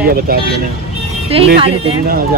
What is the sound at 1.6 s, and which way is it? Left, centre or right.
Speech, centre.